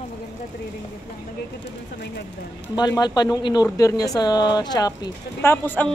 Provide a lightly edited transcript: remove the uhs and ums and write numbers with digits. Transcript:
Maganda, 3 ringgit lang. Lagay ko ito dun sa may hagdan. Mahal-mahal pa nung in-order niya sa Shopee. Tapos ang